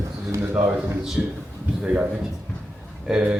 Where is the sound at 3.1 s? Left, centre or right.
Centre.